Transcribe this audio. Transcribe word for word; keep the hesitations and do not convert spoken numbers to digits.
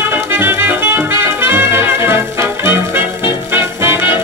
(no speech)